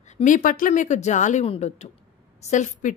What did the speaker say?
మీ పట్ల మీకు జాలి ఉండొద్దు. సెల్ఫ్.